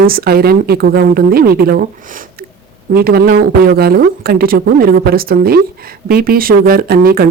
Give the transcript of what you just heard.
Iron ఎక్కువగా ఉంటుంది వీటిలో. వీటి వల్ల ఉపయోగాలు: కంటి చూపు మెరుగుపరుస్తుంది, బీపీ, షుగర్ అన్నీ.